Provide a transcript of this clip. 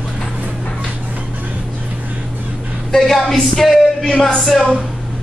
They got me scared to be myself.